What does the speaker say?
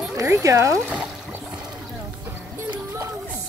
There you go.